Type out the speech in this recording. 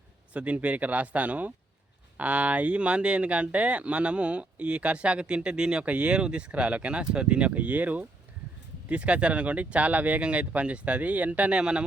So దీని పేరు ఇక్కడ రాస్తాను. ఈ మందు ఎందుకంటే మనము ఈ కర్షాకు తింటే దీని యొక్క ఏరు తీసుకురావాలి, ఓకేనా. సో దీని యొక్క ఏరు తీసుకొచ్చారనుకోండి చాలా వేగంగా అయితే పనిచేస్తుంది. వెంటనే మనము.